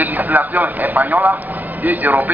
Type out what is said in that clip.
Legislación española y europea.